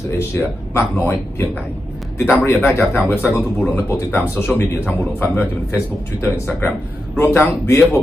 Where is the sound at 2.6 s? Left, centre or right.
Left.